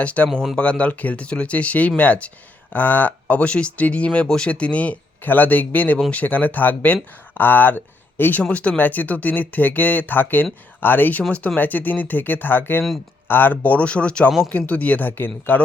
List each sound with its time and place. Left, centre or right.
0.0 s speech: centre